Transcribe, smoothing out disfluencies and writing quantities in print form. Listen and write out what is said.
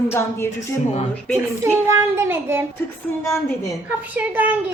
Tıksıngan diye cüce mi olur? Benimki Tıksıngan demedim. tıksıngan dedin. Hapşırgan.